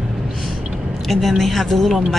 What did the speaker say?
And then they have the little